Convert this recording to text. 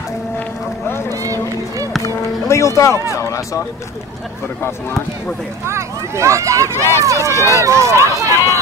Illegal throw. Is that what I saw? Foot across the line. We're there.